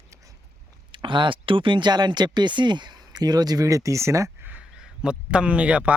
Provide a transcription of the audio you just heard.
చూపించాలని చెప్పేసి ఈరోజు వీడియో తీసిన. మొత్తం ఇక.